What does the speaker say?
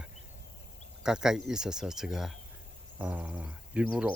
가까이 있어서 제가 일부러.